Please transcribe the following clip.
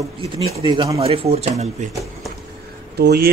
इतनी देगा हमारे 4 चैनल पे। तो ये।